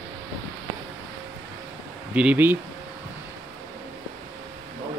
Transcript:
VDB.